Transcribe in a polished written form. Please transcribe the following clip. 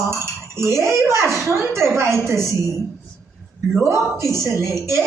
এইবার শুনতে পাইতেছি লক্ষ্মী ছেলে।